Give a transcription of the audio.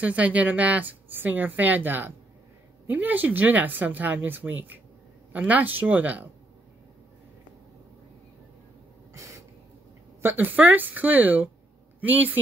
Since I did a Masked Singer fandub. Maybe I should do that sometime this week. I'm not sure though. But the first clue needs to